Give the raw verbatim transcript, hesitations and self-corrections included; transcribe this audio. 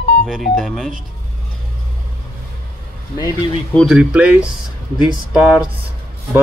Very damaged. Maybe we could replace these parts.